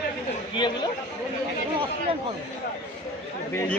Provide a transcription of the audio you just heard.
কি এগুলো? অস্ট্রেলিয়ান খরগোশ।